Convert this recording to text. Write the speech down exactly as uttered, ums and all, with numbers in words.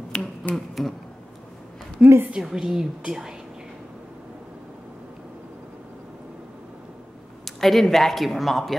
Mm-mm-mm. Mister, what are you doing? I didn't vacuum or mop yesterday.